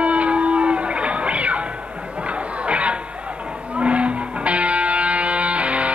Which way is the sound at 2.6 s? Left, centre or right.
Right.